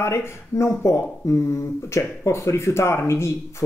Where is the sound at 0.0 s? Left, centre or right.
Left.